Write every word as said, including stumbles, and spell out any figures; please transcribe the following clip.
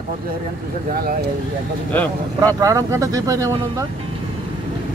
ప్రా- ప్రాణం కంటే దీపైన ఏమైనా ఉందా?